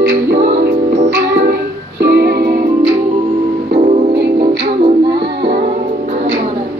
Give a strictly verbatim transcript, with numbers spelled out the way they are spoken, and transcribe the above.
Your eye candy, make me come alive. I wanna.